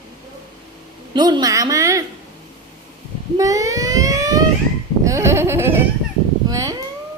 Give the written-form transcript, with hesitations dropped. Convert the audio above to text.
นู่นหมามา มา เออ มา